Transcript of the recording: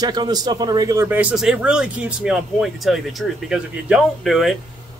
Check on this stuff on a regular basis. It really keeps me on point, to tell you the truth, because if you don't do it,